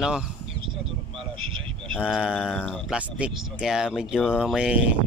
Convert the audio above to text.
Plastic, kaya medyo may.